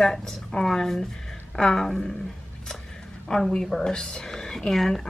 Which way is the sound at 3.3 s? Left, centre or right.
Centre.